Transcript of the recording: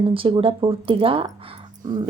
నుంచి కూడా పూర్తిగా.